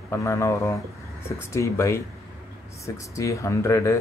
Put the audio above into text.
பண்ணால் என்ன வரும்? 60 by 60 100.